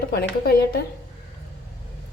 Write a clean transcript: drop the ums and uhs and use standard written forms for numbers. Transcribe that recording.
പണിയൊക്കെ കഴിയട്ടെ.